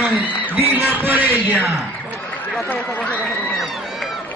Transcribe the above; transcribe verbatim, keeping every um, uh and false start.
Digo por ella.